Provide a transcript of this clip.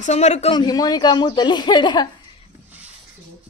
Summer कहूँ थी मोनिका मुँह तै लिकड़ा।